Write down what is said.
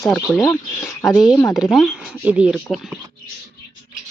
இருக்கும் இல்லையா, அதே மாதிரி தான் இது இருக்கும்.